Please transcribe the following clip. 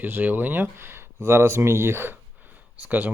Живлення. Зараз ми їх, скажімо,